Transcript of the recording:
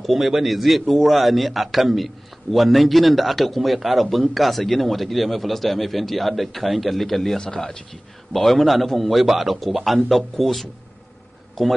Komai bane, zai ɗora ne a kan me wannan ginin da aka kuma ya ƙara bunƙasa ginin, wataƙila ya mai filasta, ya mai fenti, har da kayan kyalle-kyalle ya saka a ciki. Ba wai muna nufin wai ba a ɗauko ba, an ɗauko su. Kuma.